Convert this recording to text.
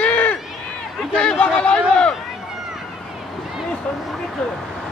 Okay, mach alleine! Nicht in die Mitte.